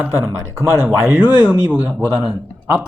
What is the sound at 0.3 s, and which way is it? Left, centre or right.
Speech, right.